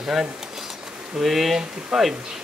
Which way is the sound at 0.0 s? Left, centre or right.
Centre.